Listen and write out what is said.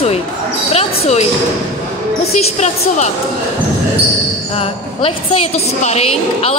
Pracuj. Musíš pracovat. Tak. Lehce je to sparing, ale